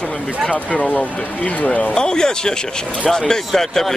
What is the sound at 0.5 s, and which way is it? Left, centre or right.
Speech, left.